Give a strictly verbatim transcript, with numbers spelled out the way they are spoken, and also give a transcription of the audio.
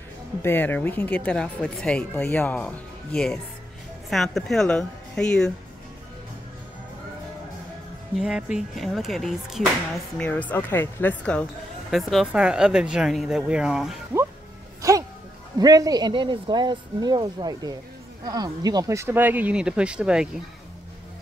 Better. We can get that off with tape, but y'all, yes. Found the pillow. Hey, you. You happy? And look at these cute, nice mirrors. Okay, let's go. Let's go for our other journey that we're on. Whoop. Can't really? And then there's glass mirrors right there. Uh-uh. You gonna push the buggy? You need to push the buggy.